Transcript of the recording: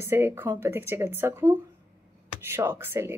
से होम्योपैथिक चिकित्सक हूँ, शौक से।